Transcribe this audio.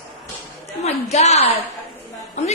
Oh my God. I'm